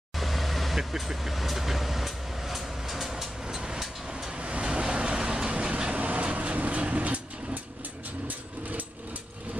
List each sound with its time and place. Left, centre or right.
0.2 s vehicle: centre
3.5 s vehicle: centre
4.4 s vehicle: right